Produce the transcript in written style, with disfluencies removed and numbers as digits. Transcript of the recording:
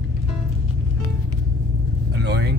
Annoying.